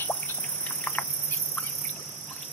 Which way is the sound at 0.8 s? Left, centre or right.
Left.